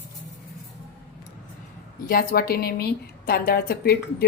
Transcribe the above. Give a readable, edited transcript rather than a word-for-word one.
याच वाटीने मी तांदळाचं पीठ.